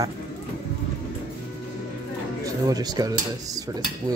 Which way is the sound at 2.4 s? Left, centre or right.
Centre.